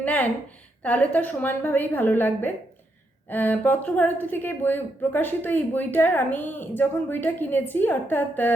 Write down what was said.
নেন তাহলে তার সমানভাবেই ভালো লাগবে। পত্রভারতী থেকে বই প্রকাশিত এই বইটার আমি যখন বইটা কিনেছি, অর্থাৎ